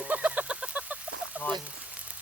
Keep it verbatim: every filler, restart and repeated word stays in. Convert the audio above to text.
งอน